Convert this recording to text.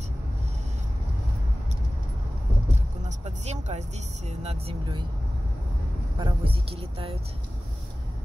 Как у нас подземка, а здесь над землей паровозики летают.